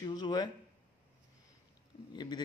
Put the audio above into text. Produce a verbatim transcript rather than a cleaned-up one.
Use हुआ है। ये भी।